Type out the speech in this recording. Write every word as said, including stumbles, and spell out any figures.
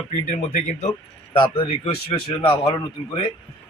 প্রিন্টের মধ্যে কিন্তু। তা আপনাদের রিকোয়েস্ট ছিল, সেজন্য আবারও নতুন করে।